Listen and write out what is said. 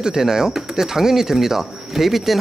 해도 되나요? 네, 당연히 됩니다. 베이비 땐.